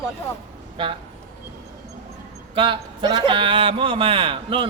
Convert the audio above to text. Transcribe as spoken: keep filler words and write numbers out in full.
หมอนทอง กะ กะสระอาหม้อมานอ